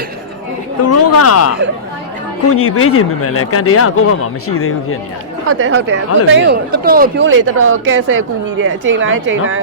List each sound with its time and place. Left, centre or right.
0.8 s speech: left
5.5 s speech: right